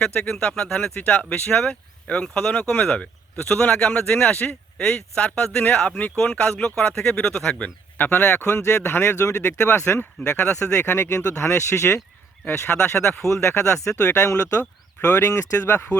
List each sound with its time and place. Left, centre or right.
0.0 s speech: centre
6.2 s speech: left
6.5 s speech: centre
7.9 s speech: left
9.9 s speech: left
12.6 s speech: left
14.2 s speech: left
15.0 s speech: left
15.3 s speech: left